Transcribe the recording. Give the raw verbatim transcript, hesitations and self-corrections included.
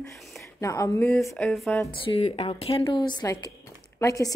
Now I'll move over to our candles. Like, like I said,